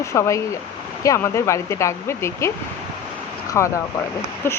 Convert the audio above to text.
সবাইকে আমাদের বাড়িতে ডাকবে, ডেকে খাওয়া দাওয়া করাবে। তো।